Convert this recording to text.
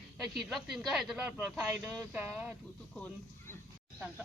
ไปฉีดวัคซีนก็ให้ตลอดปลอดภัยเด้อจ้าทุกคน